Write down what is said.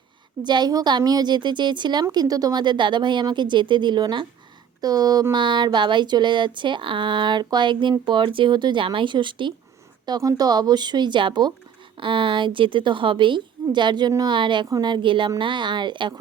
যাই হোক, আমিও যেতে চেয়েছিলাম, কিন্তু তোমাদের দাদাভাই আমাকে যেতে দিল না। তো মা আর বাবাই চলে যাচ্ছে। আর কয়েকদিন পর যেহেতু জামাই ষষ্ঠী, তখন তো অবশ্যই যাব, যেতে তো হবেই, যার জন্য আর এখন আর গেলাম না। আর এখন।